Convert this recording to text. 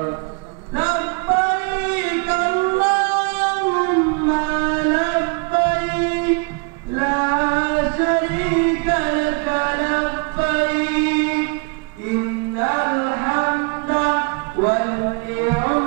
Labbaik Allahumma labbaik, la syarika laka labbaik, innal hamda wan ni'mata.